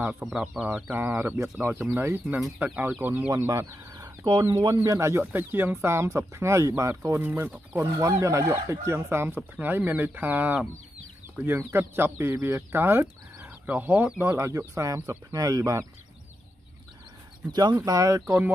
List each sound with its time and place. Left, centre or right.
0.2 s speech: centre
0.9 s speech: right
3.3 s speech: right
5.3 s speech: right
7.2 s speech: right
8.0 s speech: right; by 14.2 s centre
14.2 s speech: right
17.5 s speech: right
17.9 s speech: right